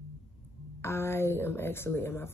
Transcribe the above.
I am actually in my